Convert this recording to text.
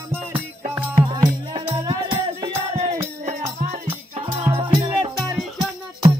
हिले तारी जनता।